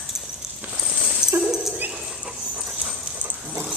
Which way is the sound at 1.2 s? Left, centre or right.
Left.